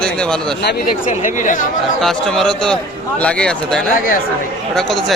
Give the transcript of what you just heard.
দেখতে ভালো দর্শক। নাভি দেখছেন, হেভি নাভি। আর কাস্টমারও তো লাগে আছে, তাই না? লাগে আছে ভাই। ওটা কত চাই?